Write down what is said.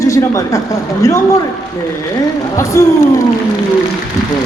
주시란 말이에요. 이런 거를 네. 박수.